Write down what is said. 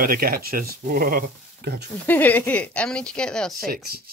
The gachas. Whoa. Gacha. How many did you get there? Six.